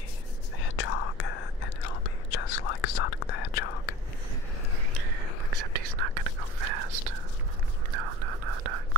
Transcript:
Hedgehog, and it'll be just like Sonic the Hedgehog. Except he's not gonna go fast. No, no, no, no.